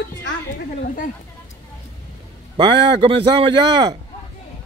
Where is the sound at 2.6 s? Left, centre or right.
Centre.